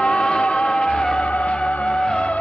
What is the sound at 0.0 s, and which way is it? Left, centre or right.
Music, left.